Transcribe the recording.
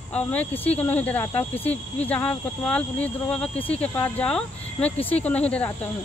और मैं किसी को नहीं डराता हूँ, किसी भी जहाँ कोतवाल पुलिस दरोगा किसी के पास जाओ, मैं किसी को नहीं डराता हूँ।